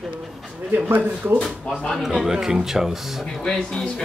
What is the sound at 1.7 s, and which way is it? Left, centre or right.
Speech, left.